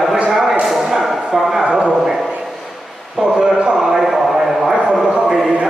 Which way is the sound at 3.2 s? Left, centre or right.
Right.